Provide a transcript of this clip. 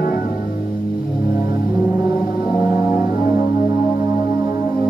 (no speech)